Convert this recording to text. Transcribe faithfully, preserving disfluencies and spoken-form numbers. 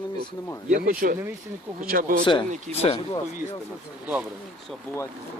На місці немає. Я хочу На місці нікого немає. Все, хоча б один, який все. може відповісти на це. Добре, все, бувайте.